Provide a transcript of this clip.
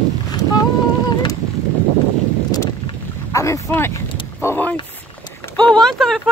Hi. I'm in front for once. For once, I'm in front.